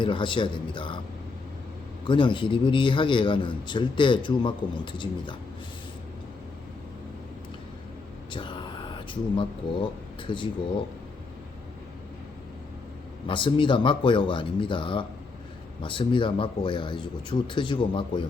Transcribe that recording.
하셔야 됩니다. 그냥 히리비리하게 해가는 절대 주 맞고 못 터집니다. 자, 주 맞고 터지고 맞습니다. 맞고요가 아닙니다. 맞습니다. 맞고요 아니고 주 터지고 맞고요.